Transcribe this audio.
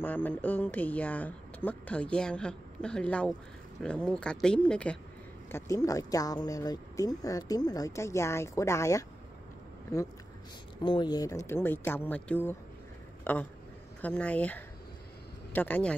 Mà mình ương thì mất thời gian ha, nó hơi lâu. Rồi mua cà tím nữa kìa, cà tím loại tròn nè, loại tím, tím loại trái dài của đài á. Ừ. Mua về đang chuẩn bị trồng mà chưa. Hôm nay cho cả nhà.